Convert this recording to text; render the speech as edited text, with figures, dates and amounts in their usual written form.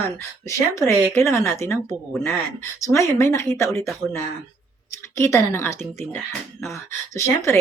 So, syempre, kailangan natin ng puhunan. So, ngayon, may nakita ulit ako na kita na ng ating tindahan. No? So, syempre,